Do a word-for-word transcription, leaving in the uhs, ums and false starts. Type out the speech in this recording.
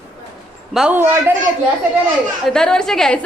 भाऊ, ऑर्डर घेतली असं काय नाही, दरवर्षी घ्यायचं.